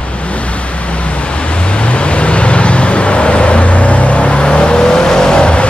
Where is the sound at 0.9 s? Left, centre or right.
Left.